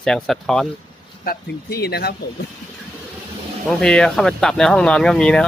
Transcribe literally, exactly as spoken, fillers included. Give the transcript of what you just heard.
แสงสะท้อน ตัดถึงที่นะครับผม บางทีเข้าไปตัดในห้องนอนก็มีนะ